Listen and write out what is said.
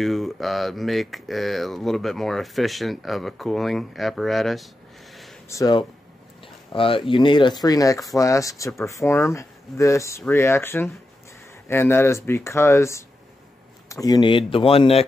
To make a little bit more efficient of a cooling apparatus. So you need a 3-neck flask to perform this reaction, and that is because you need the one neck.